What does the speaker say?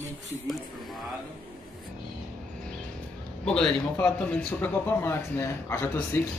Civil formado. Bom, galerinha, vamos falar também sobre a Copa Max, né? A JC que